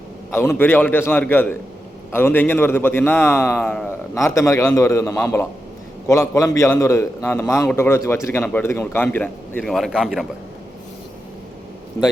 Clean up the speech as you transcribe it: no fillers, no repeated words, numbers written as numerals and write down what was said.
அது ஒன்றும் பெரிய அவ்வளோ டேஸ்ட்லாம் இருக்காது. அது வந்து எங்கேருந்து வருது பார்த்தீங்கன்னா, நார்த் அமெரிக்காலேருந்து வருது அந்த மாம்பழம். கொலம்பியாலேருந்து வருது. நான் அந்த மாங்கொட்டை கூட வச்சுருக்கேன். நான் இப்போ எடுத்து உங்களுக்கு காமிக்கிறேன். இருங்க வரேன், காமிக்கிறேன் இப்போ. இந்த.